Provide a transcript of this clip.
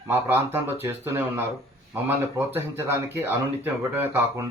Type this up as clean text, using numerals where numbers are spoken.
మా ప్రాంతంలో చేస్తూనే ఉన్నారు. మమ్మల్ని ప్రోత్సహించడానికి అనునిత్యం ఇవ్వడమే కాకుండా.